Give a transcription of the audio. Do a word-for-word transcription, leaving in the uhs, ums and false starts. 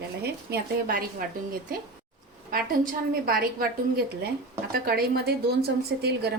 हे मी आता हे बारीक वाटून घेते. वाटण छान मी बारीक वाटून घेतलंय. आता कढईमध्ये दोन चमचे तेल गरम.